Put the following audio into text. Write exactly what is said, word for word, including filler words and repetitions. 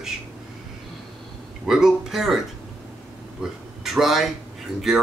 We will pair it with dry Hungarian.